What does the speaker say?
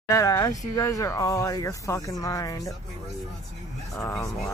Deadass, you guys are all out of your fucking mind. Wow.